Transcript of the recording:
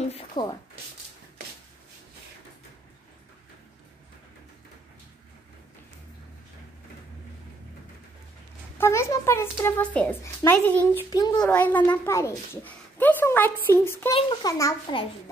Ficou. Talvez não apareça pra vocês, mas a gente pendurou ela na parede. Deixa um like, se inscreve no canal pra ajudar.